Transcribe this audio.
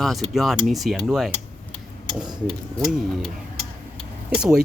สุดยอดมีเสียงด้วย โอ้โห สวย